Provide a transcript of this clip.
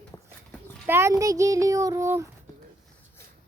Ben de geliyorum.